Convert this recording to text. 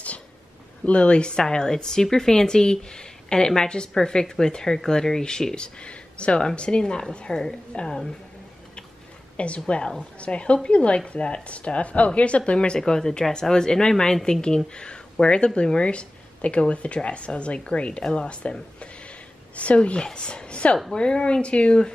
Lily style. It's super fancy and it matches perfect with her glittery shoes. So I'm sitting that with her as well. So I hope you like that stuff. Oh, here's the bloomers that go with the dress. I was in my mind thinking, where are the bloomers that go with the dress? I was like, great, I lost them. So yes, so we're going to